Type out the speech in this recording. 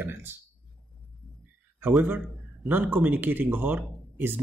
Canals. However, non-communicating heart is